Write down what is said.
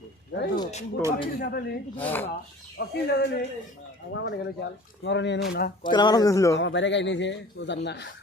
কেন মানুষ দিছিল? আমার বাইরে গাড়ি নিয়েছে, ও জান না।